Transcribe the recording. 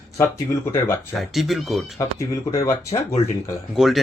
সব ত্রিবল কোটের বাচ্চা। হ্যাঁ, ট্রিপল কোট। সব ত্রিবল কোটের বাচ্চা, golden colour. Golden.